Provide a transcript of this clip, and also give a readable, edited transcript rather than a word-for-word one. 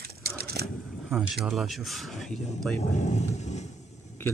ما شاء الله، شوف أيام طيبة.